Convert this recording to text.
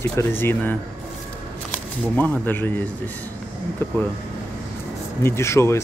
Эти корзины. Бумага даже есть здесь. Ну, такое недешевое.